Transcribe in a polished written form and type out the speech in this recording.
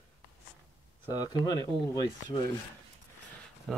So I can run it all the way through and